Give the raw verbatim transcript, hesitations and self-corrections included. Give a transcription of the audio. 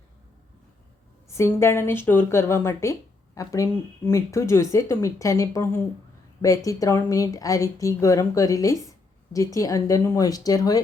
સિંગદાણાને store કરવા માટે આપણે મીઠું જોઈશે, તો મીઠાને પણ હું બેથી ત્રણ મિનિટ આ રીતથી ગરમ કરી લઈશ, જેથી અંદરનું મોઇશ્ચર હોય.